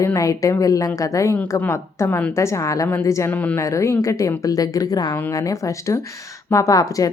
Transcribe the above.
Night time వెళ్ళాం కదా, ఇంకా మొత్తం అంతా చాలామంది జనం ఉన్నారు. ఇంకా టెంపుల్ దగ్గరికి రావంగానే ఫస్ట్ మా పాప చేత.